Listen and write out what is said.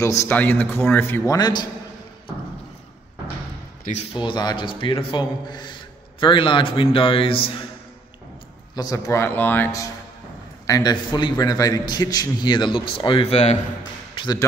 Little study in the corner if you wanted. These floors are just beautiful. Very large windows, lots of bright light, and a fully renovated kitchen here that looks over to the